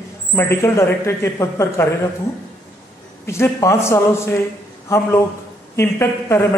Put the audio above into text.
Medical director के पद पर कार्यरत हूँ। पिछले 5 सालों से हम लोग इम्पैक्ट।